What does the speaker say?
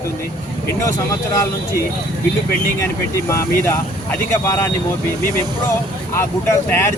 ఎన్నో సంవత్సరాల నుంచి బిల్లు పెండింగ్ అని పెట్టి మా మీద అధిక భారాన్ని మోపి మేము ఎప్పుడో ఆ గుడ్డ తయారు.